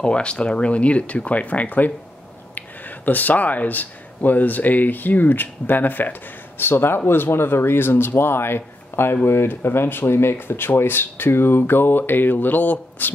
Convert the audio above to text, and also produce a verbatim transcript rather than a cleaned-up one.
O S that I really need it to, quite frankly. The size was a huge benefit. So that was one of the reasons why I would eventually make the choice to go a little